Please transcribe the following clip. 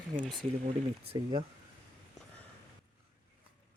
എംസീലും കൂടി മിക്സ് ചെയ്യുക.